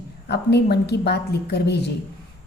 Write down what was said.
अपने मन की बात लिखकर भेजे.